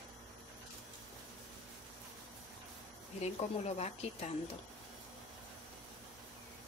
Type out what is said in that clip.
Miren cómo lo va quitando.